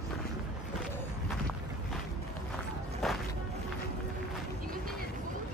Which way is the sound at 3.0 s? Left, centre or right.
Centre.